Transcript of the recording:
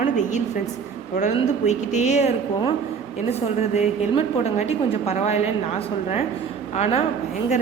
வெயில் ஃப்ரெண்ட்ஸ், தொடர்ந்து போய்க்கிட்டே இருக்கும். என்ன சொல்கிறது, ஹெல்மெட் போட்டங்காட்டி கொஞ்சம் பரவாயில்லைன்னு நான் சொல்கிறேன். ஆனால் பயங்கர.